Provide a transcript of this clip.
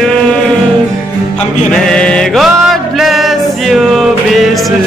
May God bless you.